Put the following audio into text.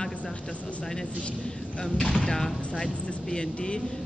Gesagt, dass aus seiner Sicht da seitens des BND